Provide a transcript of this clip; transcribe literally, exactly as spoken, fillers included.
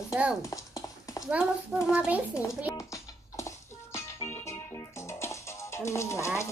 Vamos por uma bem simples. Vamos lá.